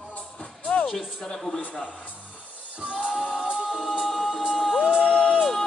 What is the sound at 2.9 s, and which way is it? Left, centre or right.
Music, right.